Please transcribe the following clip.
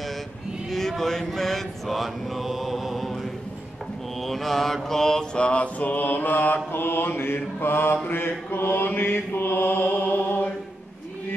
Vivo in mezzo a noi, una cosa sola con il Padre e con i tuoi.